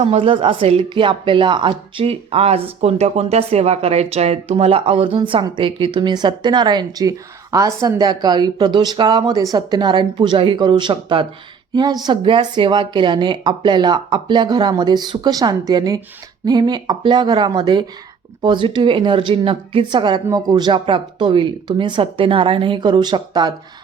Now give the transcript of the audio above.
समजलंच असेल की आपल्याला आज कोणत्या कोणत्या सेवा करायच्या आहेत. तुम्हाला आवर्जून सांगते की तुम्ही सत्यनारायणची आज संध्याकाळी प्रदोष काळामध्ये सत्यनारायण पूजाही करू शकतात. ह्या सगळ्या सेवा केल्याने आपल्याला आपल्या घरामध्ये सुखशांती आणि नेहमी आपल्या घरामध्ये पॉझिटिव्ह एनर्जी, नक्कीच सकारात्मक ऊर्जा प्राप्त होईल. तुम्ही सत्यनारायणही करू शकतात.